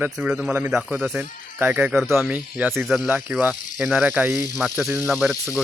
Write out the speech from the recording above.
बरेच व्हिडिओ तुम्हाला मी दाखवत असेन, काय काय करतो आम्ही या सीझनला किंवा येणाऱ्या काही मागच्या सीझनला बरेच गोष्टी.